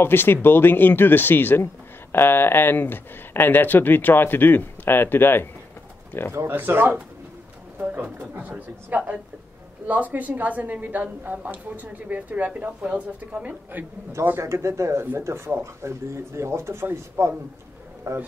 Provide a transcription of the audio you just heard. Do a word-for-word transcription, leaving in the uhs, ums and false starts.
Obviously building into the season, uh, and and that's what we try to do uh, today. Yeah. Uh, sorry. Go on, go on. Sorry. Yeah, uh, last question, guys, and then we're done. Um, unfortunately, we have to wrap it up. Wales have to come in. Jacques, ek het net 'n net 'n vraag. Uh, Die die helfte van die span.